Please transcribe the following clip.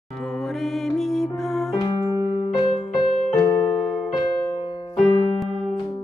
도레미파.